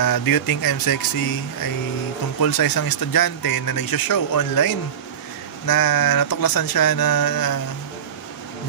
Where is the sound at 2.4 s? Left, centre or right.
Left.